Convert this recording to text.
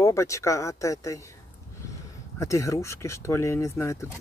Коробочка от этой, от игрушки, что ли, я не знаю. Тут.